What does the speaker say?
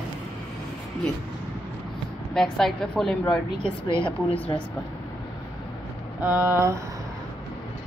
ये back side पे full embroidery के स्प्रे है पूरे इस ड्रेस पर।